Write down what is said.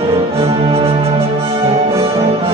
(no speech)